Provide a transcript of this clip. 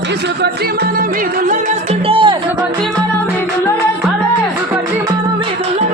తీసుకొచ్చి మనం వీధుల్లో వేస్తుంటే, తీసుకొచ్చి మనం వీధుల్లో. తీసుకొచ్చి మనం వీధుల్లో.